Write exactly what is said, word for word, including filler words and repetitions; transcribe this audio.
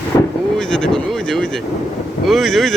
ওই যে দেখুন, ওই যে ওই যে ওই যে ওই যে।